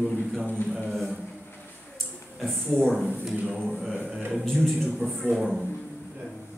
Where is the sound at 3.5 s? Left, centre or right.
Centre.